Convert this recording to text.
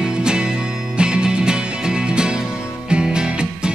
(no speech)